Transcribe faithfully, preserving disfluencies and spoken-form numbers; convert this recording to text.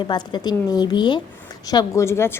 বাতি টাতি নিভিয়ে সব গোছগাছ।